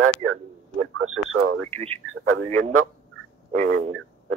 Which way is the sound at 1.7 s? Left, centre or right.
Right.